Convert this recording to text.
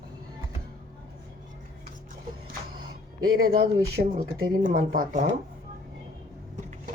வேறு ஏதாவது விஷயம் உங்களுக்கு தெரியணுமான்னு பார்க்கலாம்.